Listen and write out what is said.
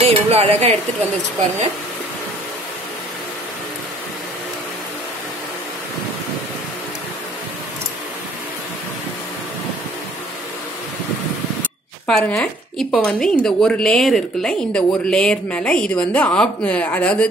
எவ்வளோ அழகாக எடுத்துட்டு வந்துருச்சு பாருங்க. பாருங்க, இப்போ வந்து இந்த ஒரு லேயர் இருக்குல்ல, இந்த ஒரு லேயர் மேலே இது வந்து அதாவது